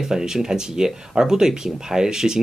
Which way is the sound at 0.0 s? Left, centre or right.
Centre.